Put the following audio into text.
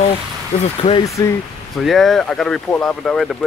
This is crazy. So yeah, I gotta report live and direct. The